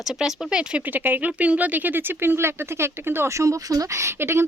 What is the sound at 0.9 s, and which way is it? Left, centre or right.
Speech, right.